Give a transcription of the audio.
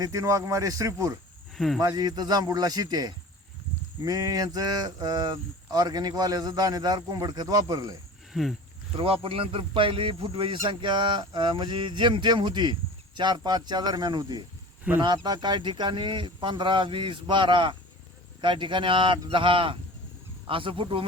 नितीन वाघमारे, श्रीपूर. माझी इथं जांभूडला शेती आहे. मी यांचं ऑर्गॅनिक वाल्याचं दाणेदार कोंबड खत वापरलंय. तर वापरल्यानंतर पहिली फुटव्याची संख्या म्हणजे जेमतेम होती, 4-5च्या दरम्यान होती. पण आता काही ठिकाणी 15, 20, 12, काही ठिकाणी 8, 10 असं फुटवं.